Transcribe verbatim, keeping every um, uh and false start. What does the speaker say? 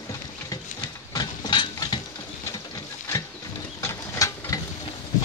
(no speech)